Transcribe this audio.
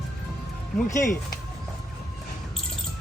મુખી.